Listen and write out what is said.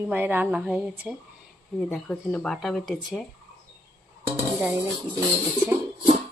মায়ের রান্না হয়ে গেছে। এই যে দেখো এখানে বাটা বেটেছে, জানি না কি দিয়ে বেটেছে।